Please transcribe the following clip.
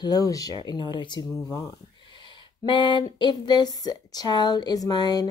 Closure in order to move on. Man, if this child is mine,